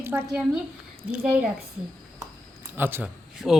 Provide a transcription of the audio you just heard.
বাটি আমি ভিজাই রাখছি। আচ্ছা, ও।